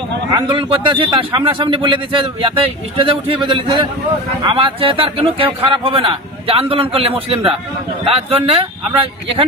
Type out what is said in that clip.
আন্দোলন করতে আছি, তার সামনাসামনি বলে দিচ্ছে, ইয়াতে স্টেজে উঠিয়ে বলে দিচ্ছে, আমার চেয়ে তার কোনো কেউ খারাপ হবে না যে আন্দোলন করলে মুসলিমরা। তার জন্যে আমরা এখানে।